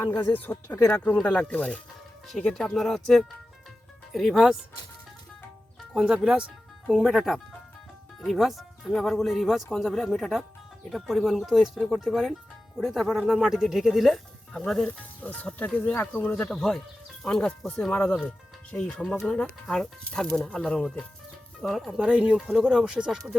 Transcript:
পান গাছের ছত্রাকের আক্রমণটা লাগতে পারে, সেক্ষেত্রে আপনারা হচ্ছে রিভাস, কনজা প্লাস এবং মেটাটাপ, রিভাস, আমি আবার বলি রিভাস, কনজা প্লাস, মেটাটাপ, এটা পরিমাণ মতো স্প্রে করতে পারেন। করে তারপর আপনার মাটিতে ঢেকে দিলে আপনাদের ছত্রাকের যে আক্রমণের একটা ভয়, পান গাছ পচে মারা যাবে, সেই সম্ভাবনাটা আর থাকবে না আল্লাহর রহমতে। তো আপনারা এই নিয়ম ফলো করে অবশ্যই চাষ করতে।